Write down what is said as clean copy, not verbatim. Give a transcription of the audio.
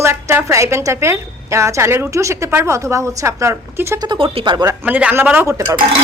একটা fry pan টাইপের, চাইলে রুটিও সেঁকতে পারবো, অথবা হচ্ছে আপনার কিছু একটা তো করতেই পারবো, মানে রান্না বান্নাও করতে পারবো।